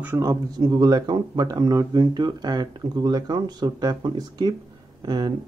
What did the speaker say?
Option of Google account, but I'm not going to add Google account, so tap on skip and